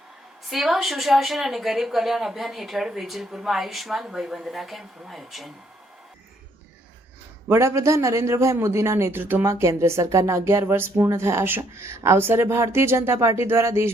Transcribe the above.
સેવા, સુશાસન અને ગરીબ કલ્યાણ અભિયાન હેઠળ વેજલપુરમાં આયુષ્માન વયવંદના કેમ્પનું આયોજન. વડાપ્રધાન નરેન્દ્રભાઈ મોદીના નેતૃત્વમાં કેન્દ્ર સરકારના 11 વર્ષ પૂર્ણ થયા છે. આ અવસરે ભારતીય જનતા પાર્ટી દ્વારા દેશ